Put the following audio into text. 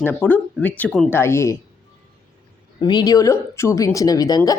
నప్పుడు విచ్చుకుంటాయి. వీడియోలో చూపించిన విధంగా.